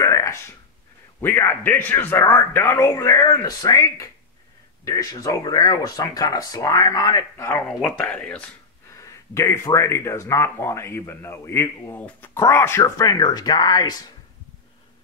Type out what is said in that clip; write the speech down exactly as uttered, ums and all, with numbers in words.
At this. We got dishes that aren't done over there in the sink. Dishes over there with some kind of slime on it. I don't know what that is. Gay Freddy does not want to even know. He will cross your fingers, guys.